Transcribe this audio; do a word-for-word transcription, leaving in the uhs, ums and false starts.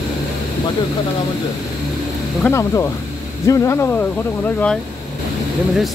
माथो ओंखारनाङामोन जों। ओंखारनाङामोनथ', जेबो नङा होनबाबो फट' मोनबाय बेवहाय। बे मोनसे।